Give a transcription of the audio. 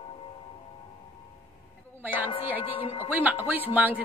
ꯃꯌꯥꯝꯁꯤ ꯍꯥꯏꯗꯤ ꯑꯩꯈꯣꯏ ꯁꯨꯃꯥꯡꯁꯤ꯫